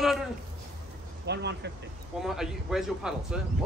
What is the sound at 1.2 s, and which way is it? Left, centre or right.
Speech, right.